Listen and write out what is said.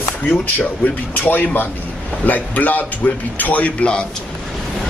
Future will be toy money, like blood will be toy blood.